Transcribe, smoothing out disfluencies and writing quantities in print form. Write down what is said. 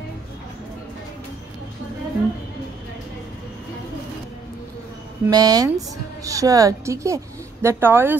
Men's shirt, ठीक है। The toys.